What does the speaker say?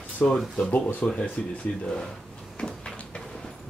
So the book also has it, you see the.